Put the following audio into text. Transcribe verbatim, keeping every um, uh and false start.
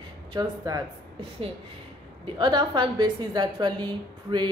Just that the other fan bases actually pray.